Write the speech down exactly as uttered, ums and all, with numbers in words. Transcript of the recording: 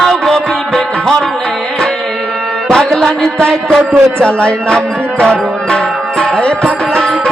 গো বিবেক হরণে। পাগলা নিতাই টোটো চালায় নাম বিতরণে, এ পাগলা।